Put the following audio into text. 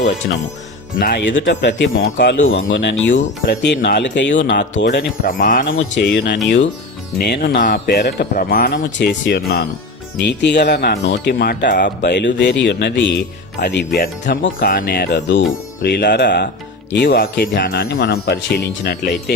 వచనము. నా ఎదుట ప్రతి మోకాలు వంగుననియు ప్రతి నాలుకయు నా తోడని ప్రమాణము చేయుననియు నేను నా పేరట ప్రమాణము చేసి ఉన్నాను. నీతిగల నా నోటి మాట బయలుదేరి ఉన్నది, అది వ్యర్థము కానేరదు. ప్రియులారా, ఈ వాక్య ధ్యానాన్ని మనం పరిశీలించినట్లయితే.